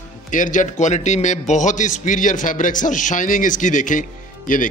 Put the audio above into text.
Airjet quality में बहुत ही superior fabrics और शाइनिंग इसकी देखें, ये देखें।